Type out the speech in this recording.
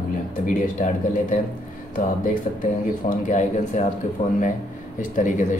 भूलें। तो video start कर लेते हैं। तो आप देख सकते हैं कि फ़ोन के आइकन से आपके फ़ोन में इस तरीके से।